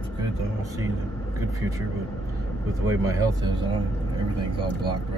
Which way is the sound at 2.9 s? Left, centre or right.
Centre.